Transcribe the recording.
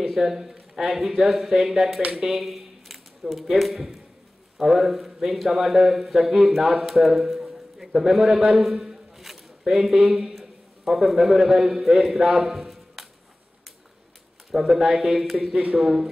And he just sent that painting to gift our Wing Commander Jaggi Nath sir, the memorable painting of a memorable aircraft from the 1962.